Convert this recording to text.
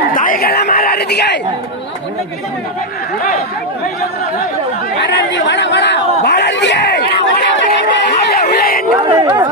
தாயகெல்லாம் மாறா ரித்திகை. வாடா ரித்திகை. உள்ள.